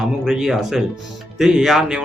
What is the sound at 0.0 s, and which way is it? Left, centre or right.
A man's voice, centre.